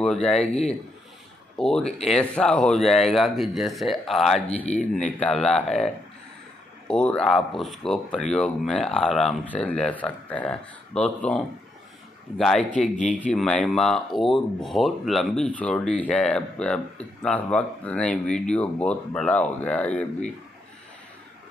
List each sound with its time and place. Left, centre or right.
0.0 s speech: centre
1.6 s speech: centre
4.6 s speech: left
5.2 s speech: centre
6.9 s speech: centre
12.9 s speech: left
13.2 s speech: centre